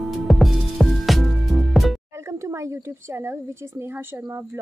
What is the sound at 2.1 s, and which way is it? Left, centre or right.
Speech, right.